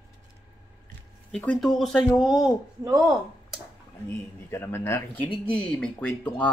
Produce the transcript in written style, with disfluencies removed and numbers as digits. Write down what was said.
May kwento ko sa'yo. No. Ani, hindi ka naman nakikinig eh. May kwento nga.